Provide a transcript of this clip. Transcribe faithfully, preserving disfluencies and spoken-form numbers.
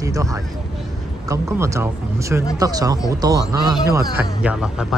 啲都係。咁今日就唔算得上好多人啦，因為平日啊，禮拜。